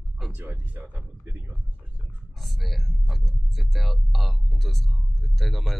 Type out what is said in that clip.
アンチ湧いてきたら多分出てきますね、その人。ですね。多分。絶対、あ、本当ですか。絶対名前。